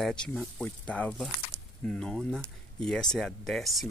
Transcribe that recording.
Sétima, oitava, nona e essa é a 10ª.